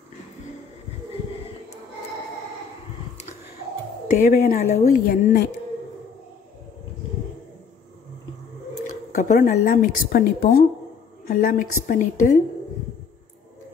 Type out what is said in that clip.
தேவையான அளவு எண்ணெய். அதுக்கப்புறம் நல்லா மிக்ஸ் பண்ணிப்போம். நல்லா மிக்ஸ் பண்ணிவிட்டு.